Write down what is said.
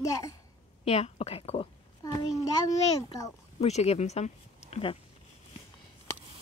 Yeah. Yeah, okay, cool. We should give him some. Okay.